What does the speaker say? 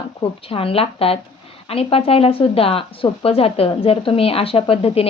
खूप छान लागतात आणि पचायलासुद्धा सोपं जातं जर तुम्ही अशा पद्धतीने.